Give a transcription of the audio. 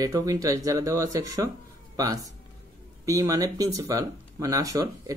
Rate of interest যারা দেওয়া আছে 105, পি মানে প্রিন্সিপাল মানে আসল।